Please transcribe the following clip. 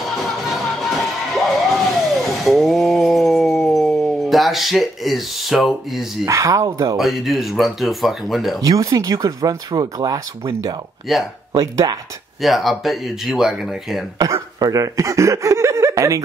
Oh. That shit is so easy. How though? All you do is run through a fucking window. You think you could run through a glass window? Yeah. Like that? Yeah, I'll bet you G-Wagon I can. Okay. Any